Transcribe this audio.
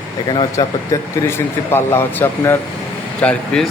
এখানে হচ্ছে আপনার 33 ইঞ্চি পাল্লা হচ্ছে আপনার 4 পিস।